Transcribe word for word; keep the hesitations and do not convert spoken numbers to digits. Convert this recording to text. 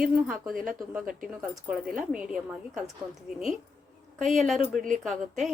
ನೀರನ್ನು ಹಾಕೋದಿಲ್ಲ, ತುಂಬ ಗಟ್ಟಿನೂ ಕಲಿಸ್ಕೊಳ್ಳೋದಿಲ್ಲ, ಮೀಡಿಯಮ್ ಆಗಿ ಕಲಿಸ್ಕೊತಿದ್ದೀನಿ. ಕೈಯೆಲ್ಲರೂ ಬಿಡಲಿಕ್ಕಾಗುತ್ತೆ.